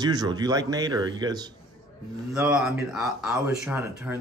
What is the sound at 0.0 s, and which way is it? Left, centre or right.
Speech, centre.